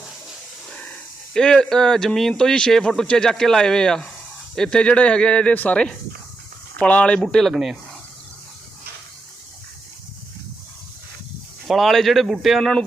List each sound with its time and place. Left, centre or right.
0.7 s a sound: centre
2.4 s speech: centre
7.2 s speech: centre
11.7 s speech: centre